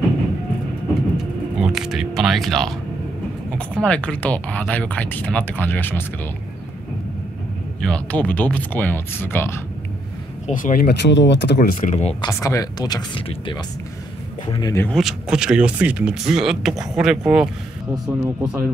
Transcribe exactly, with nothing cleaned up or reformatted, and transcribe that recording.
大きくて立派な駅だ。ここまで来ると、ああ、だいぶ帰ってきたなって感じがしますけど、今東武動物公園を通過。放送が今ちょうど終わったところですけれども、春日部到着すると言っています。これね、寝心地が良すぎて、もうずっとここでこう放送に起こされる。